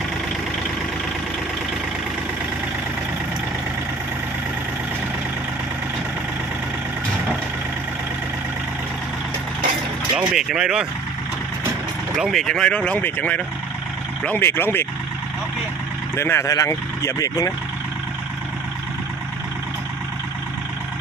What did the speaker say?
ลองเบรกจักหน่อยดู ลองเบรกจักหน่อยดู ลองเบรกจักหน่อยดู ลองเบรก ลองเบรก ลองเบรก เดินหน้าถอยหลัง เหยียบเบรกเบิ่งนะ